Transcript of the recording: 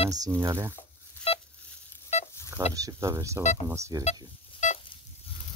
Sinyali karışık da verse bakılması gerekiyor.